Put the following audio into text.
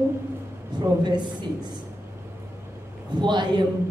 From verse 6. For I am